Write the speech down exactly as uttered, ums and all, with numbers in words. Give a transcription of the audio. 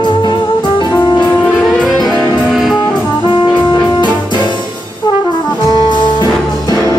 (no speech)